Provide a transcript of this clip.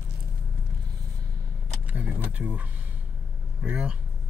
And we go to rear.